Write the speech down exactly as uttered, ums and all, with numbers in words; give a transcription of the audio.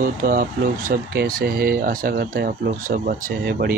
तो आप लोग सब कैसे हैं? आशा करते हैं आप लोग सब अच्छे हैं, बढ़िया।